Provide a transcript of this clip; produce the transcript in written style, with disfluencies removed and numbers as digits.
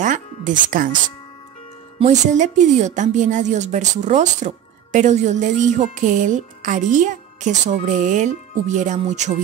Descanso. Moisés le pidió también a Dios ver su rostro, pero Dios le dijo que él haría que sobre él hubiera mucho viento.